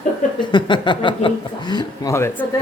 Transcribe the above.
Молодець.